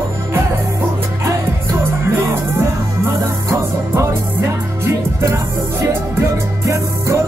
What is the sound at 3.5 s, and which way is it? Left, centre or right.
Music, right.